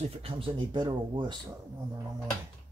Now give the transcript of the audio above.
If it comes any better or worse. I'm on the wrong way.